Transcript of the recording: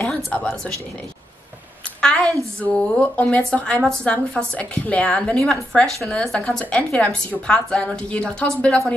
Ernst, aber das verstehe ich nicht. Also, um jetzt noch einmal zusammengefasst zu erklären, wenn du jemanden fresh findest, dann kannst du entweder ein Psychopath sein und dir jeden Tag 1000 Bilder von